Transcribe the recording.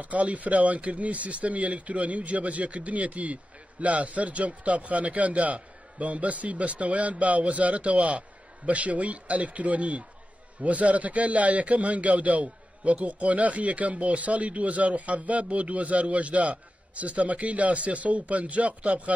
سەرقاڵی فراوانکردنی سیستەمی ئەلکترۆنی و جێبەجێکردنیەتی لە سەرجەم قوتابخانەکاندا بە مەبەستی بەستنەوەیان بە وەزارەتەوە بە شێوەی ئەلکترۆنی. وەزارەتەکە لە یەکەم هەنگاودا و وەکو قۆناغی یەکەم بۆ ساڵی 2017 بۆ 2018 سیستەمەکەی لە 350 قوتابخانە.